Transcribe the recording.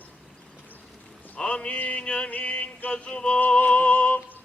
Амінь, амінь, кажу вам.